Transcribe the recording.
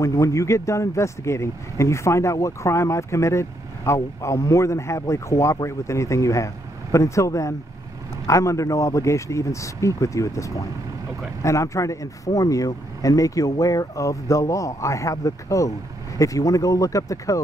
When you get done investigating and you find out what crime I've committed, I'll more than happily cooperate with anything you have. But until then, I'm under no obligation to even speak with you at this point. Okay. And I'm trying to inform you and make you aware of the law. I have the code. If you want to go look up the code.